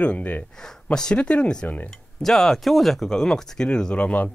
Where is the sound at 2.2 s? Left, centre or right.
Centre; by 4.3 s left.